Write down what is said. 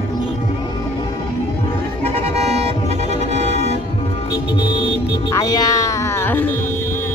Aya.